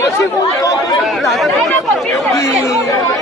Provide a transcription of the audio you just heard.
She even called those people that the.